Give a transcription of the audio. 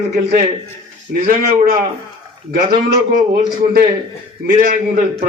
వెళ్తే నిజంగా కూడా గతంలో పోల్చుకుంటే మీరే అనుకుంటారు.